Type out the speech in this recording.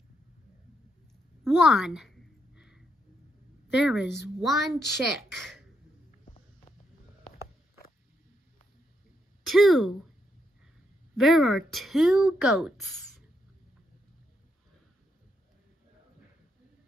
1. There is one chick. 2. There are two goats.